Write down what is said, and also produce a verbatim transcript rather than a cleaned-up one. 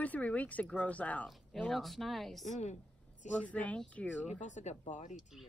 Or three weeks it grows out. you know. It looks nice. Mm. See, Well, she's got- thank you. You've also got body to you.